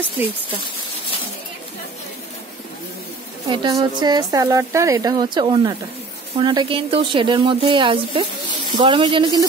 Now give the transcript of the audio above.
স্লিভসটা, এটা হচ্ছে সালোয়ারটা, আর এটা হচ্ছে ওড়নাটা। ওড়নাটা কিন্তু শেডের মধ্যেই আসবে, গরমের জন্য কিন্তু।